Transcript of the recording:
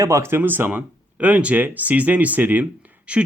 Baktığımız zaman önce sizden istediğim şu.